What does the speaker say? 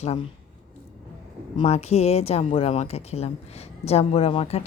মাখিয়ে জাম্বুরা মাখা খেলাম। জাম্বুরা মাখাটা।